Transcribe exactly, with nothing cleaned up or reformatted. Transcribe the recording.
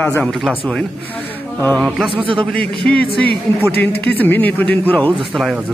आज हाम्रो क्लास हो होइन, क्लासमा चाहिँ तपाईँले के चाहिँ इम्पोर्टेन्ट, के चाहिँ मेन इम्पोर्टेन्ट कुरा हो जस्तो लाग्यो हजुर?